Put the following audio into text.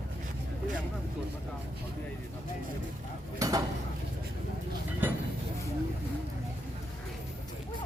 ที่แรกมันตรวจมาตามเขาเรื่อยนี่ครับ